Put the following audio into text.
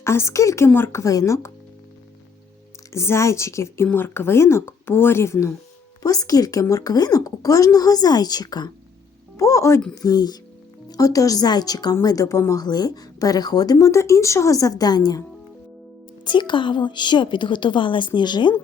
А скільки морквинок? Зайчиків і морквинок порівну. По скільки морквинок у кожного зайчика? По одній. Отож зайчикам ми допомогли, переходимо до іншого завдання. Цікаво, що підготувала сніжинка.